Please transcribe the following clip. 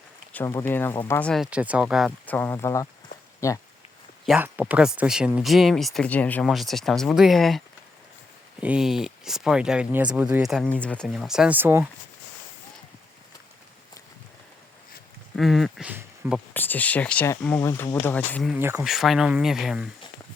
Czy on buduje nową bazę, czy co on odwala? Nie. Ja po prostu się nudziłem i stwierdziłem, że może coś tam zbuduję. I spoiler, nie zbuduję tam nic, bo to nie ma sensu. Bo przecież ja chciałem, mógłbym pobudować jakąś fajną, nie wiem.